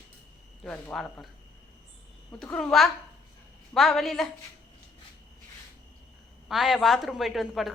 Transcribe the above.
இவருக்கு வாழை பாரு. முத்துக்குறும் வா வா வெளியில். மாயா பாத்ரூம் போயிட்டு வந்து படுக்க.